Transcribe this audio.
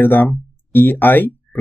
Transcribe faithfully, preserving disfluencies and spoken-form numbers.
എഴുതാം? E I.